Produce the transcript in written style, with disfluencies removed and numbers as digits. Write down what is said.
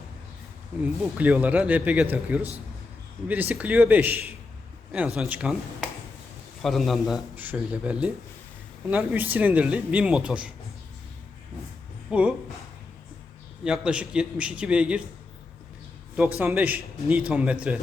Bu Clio'lara LPG takıyoruz. Birisi Clio 5. En son çıkan farından da şöyle belli. Bunlar 3 silindirli 1000 motor. Bu yaklaşık 72 beygir 95 Newton metre.